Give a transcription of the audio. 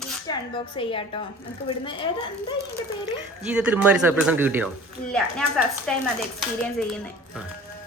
Gift unbox ചെയ്യാട്ടോ. നമുക്ക് ഇവിടുന്ന് ഏതാ, എന്താ ഇതിന്റെ പേര്? ജീവിതത്തിൽ ഇമ്മാതിരി സർപ്രൈസ് എനിക്ക് കിട്ടിയോ? ഇല്ല, ഞാൻ ഫസ്റ്റ് ടൈം അത് എക്സ്പീരിയൻസ് ചെയ്യുന്നത്.